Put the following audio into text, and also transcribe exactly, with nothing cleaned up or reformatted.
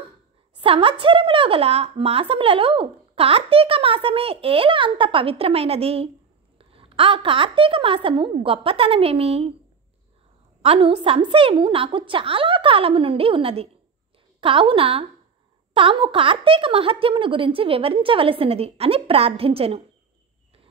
సంవత్సరములో గల మాసములలో కార్తీక మాసమే ఏలా అంత పవిత్రమైనది? ఆ కార్తీక మాసము గొప్పతనమేమి అను సంశయము నాకు చాలా కాలము నుండి ఉన్నది. కావున తాము కార్తీక మహత్యమును గురించి వివరించవలసినది అని ప్రార్థించెను.